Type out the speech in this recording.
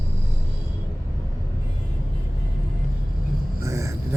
Dina.